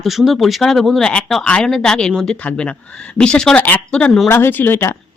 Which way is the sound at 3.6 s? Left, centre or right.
Left.